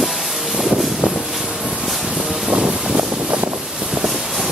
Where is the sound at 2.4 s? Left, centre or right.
Right.